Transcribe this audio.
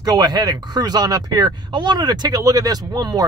Go ahead and cruise on up here. I wanted to take a look at this one more